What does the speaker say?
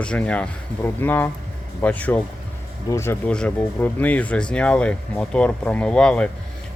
Брудна, бачок дуже-дуже був брудний, вже зняли, мотор промивали.